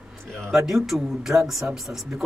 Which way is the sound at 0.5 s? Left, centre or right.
Centre.